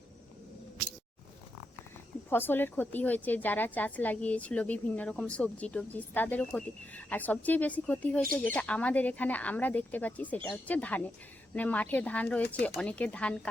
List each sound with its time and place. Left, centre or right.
2.3 s a woman's voice: centre